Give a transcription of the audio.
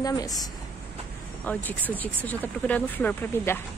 Mesmo. Ó, o Dixon já tá procurando flor pra me dar.